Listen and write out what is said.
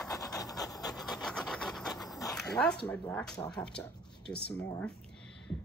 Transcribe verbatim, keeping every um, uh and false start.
The last of my blacks, I'll have to do some more.